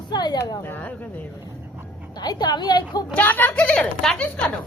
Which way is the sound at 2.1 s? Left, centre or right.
Left.